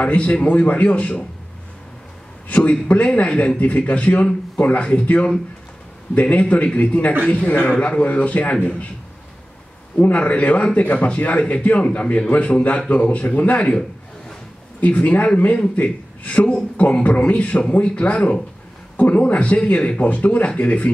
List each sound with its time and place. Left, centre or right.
0.0 s speech: left
2.4 s speech: left
9.9 s speech: left
14.8 s speech: left